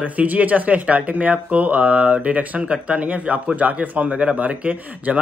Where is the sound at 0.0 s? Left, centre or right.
Right.